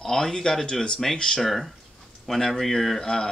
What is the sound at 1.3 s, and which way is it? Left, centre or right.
Speech, centre.